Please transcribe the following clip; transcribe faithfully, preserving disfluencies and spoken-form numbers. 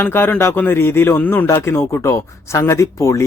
ആൾക്കാരുണ്ടാക്കുന്ന രീതിയിൽ ഒന്നും ഉണ്ടാക്കി നോക്കൂട്ടോ, സംഗതി പൊളി.